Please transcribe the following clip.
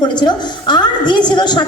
করেছিল আর দিয়েছিল।